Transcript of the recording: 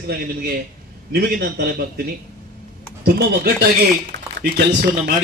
ನಿಮಗೆ ನಾನು ತಲೆ ಬಾಗ್ತೀನಿ. ತುಂಬಾ ಒಗ್ಗಟ್ಟಾಗಿ ಈ ಕೆಲಸವನ್ನ ಮಾಡಿ.